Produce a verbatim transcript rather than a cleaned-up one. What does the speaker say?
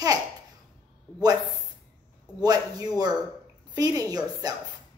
Check what's what you are feeding yourself.